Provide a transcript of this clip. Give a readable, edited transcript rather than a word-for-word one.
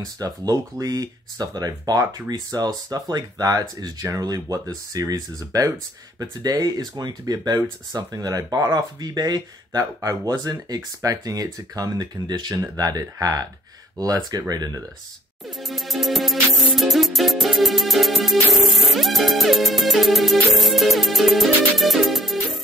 Stuff locally, stuff that I've bought to resell, stuff like that is generally what this series is about. But today is going to be about something that I bought off of eBay that I wasn't expecting it to come in the condition that it had. Let's get right into this.